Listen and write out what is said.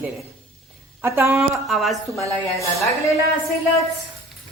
आता आवाज तुम्हाला यायला लागलेला असेलच.